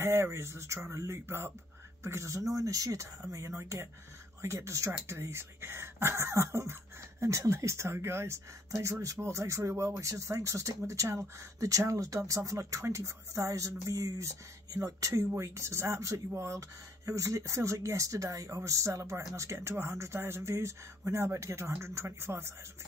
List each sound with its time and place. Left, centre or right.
0.0 s speech: right